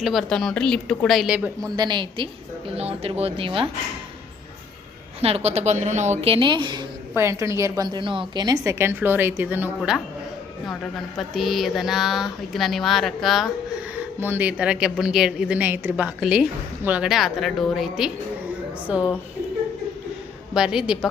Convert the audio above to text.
ಬರ್ತಾವೆ ನೋಡ್ರಿ. ಲಿಫ್ಟ್ ಕೂಡ ಇಲ್ಲೇ ಮುಂದೆನೇ ಐತಿ. ಇಲ್ಲಿ ನೋಡ್ತಿರ್ಬೋದು ನೀವು. ನಡ್ಕೋತ ಬಂದ್ರೂ ಓಕೆನೆ, ಪೆಂಟುಣ್ಗೇರ್ ಬಂದ್ರೂ ಓಕೆನೆ. ಸೆಕೆಂಡ್ ಫ್ಲೋರ್ ಐತಿ ಇದನ್ನು ಕೂಡ. ನೋಡ್ರಿ, ಗಣಪತಿ ಅದನ, ವಿಘ್ನ ನಿವಾರಕ. ಮುಂದೆ ಈ ಥರ ಕೆಬ್ಬಣ ಗೇಟ್ ಇದನ್ನೇ ಐತ್ರಿ ಬಾಕಲಿ. ಒಳಗಡೆ ಆ ಥರ ಡೋರ್ ಐತಿ. ಸೊ ಬರ್ರಿ ದೀಪ.